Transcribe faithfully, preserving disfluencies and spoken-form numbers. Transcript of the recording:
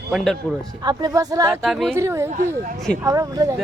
पंढरपूर असे. आपल्या बसला आता मी- गोजरी होईल ती. आवडा मोठा.